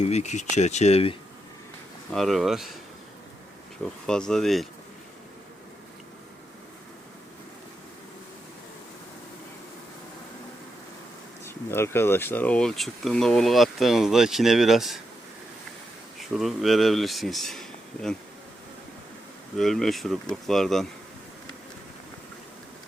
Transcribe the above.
Gibi iki üç çerçeve bir arı var. Çok fazla değil. Şimdi arkadaşlar, oğul çıktığında oğlu attığınızda içine biraz şurup verebilirsiniz. Ben bölme şurupluklardan.